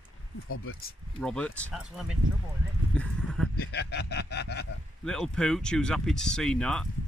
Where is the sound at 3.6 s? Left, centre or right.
Left.